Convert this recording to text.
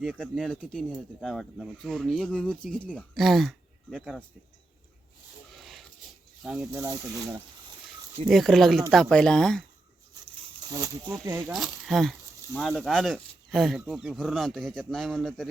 एकत नेलं, किती नेलं तरी काय वाटत नाही, पण चोरून एक बी मिरची घेतली का बेकार असते. सांगितलेलं ऐकत जा जरा. लेकरं लागली तापायला हा. मग ही टोपी आहे का? हा. मालक आलं, हे टोपी भरून आणतो. ह्याच्यात नाही म्हणलं तरी.